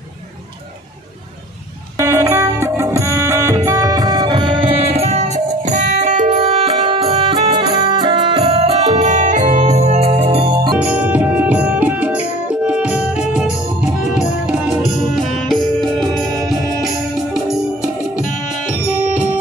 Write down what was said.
(no speech)